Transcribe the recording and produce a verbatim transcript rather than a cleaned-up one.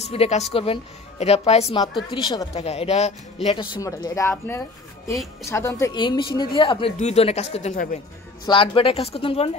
স্পিডে কাজ করবেন। এটা প্রাইস মাত্র তিরিশ হাজার টাকা। এটা লেটেস্ট মডেল। এটা আপনার এই সাধারণত এই মেশিনে দিয়ে আপনি দুই ধরনের কাজ করতে পারবেন, ফ্ল্যাট বেডে কাজ করতে পারবেন।